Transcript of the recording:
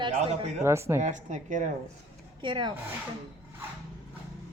ಯಾವ್ದಪ್ಪ ಇದು? Rat snake. ಕೆರೆ. ಕೆರೆ.